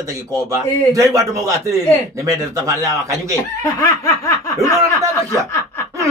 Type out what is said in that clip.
Gĩkomba. Ndĩraigua andũ mauga atĩrĩrĩ, nĩ mendete tabarĩra ya Wakanyugĩ. Rĩu nona nĩndetĩkia.